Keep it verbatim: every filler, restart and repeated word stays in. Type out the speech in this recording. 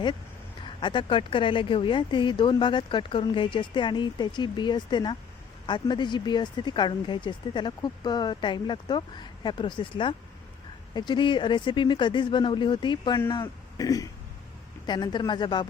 आहेत. आता कट करायला घेऊया. ते ही दोन भागात कट करून घ्यायची असते आणि त्याची बी असते ना, आतमध्ये जी बी असते ती काढून घ्यायची असते. त्याला खूप टाईम लागतो ह्या प्रोसेसला. ॲक्च्युली रेसिपी मी कधीच बनवली होती, पण त्यानंतर माझा बाबू.